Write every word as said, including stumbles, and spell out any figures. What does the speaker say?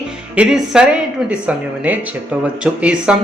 ఇది సరైనటువంటి సమయమనే చెప్పవచ్చు. ఈ సమయం.